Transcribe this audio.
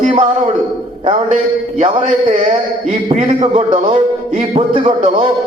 మానవుడు ఏమండి, ఎవరైతే ఈ పీలిక గుడ్డలు, ఈ పొత్తి గుడ్డలు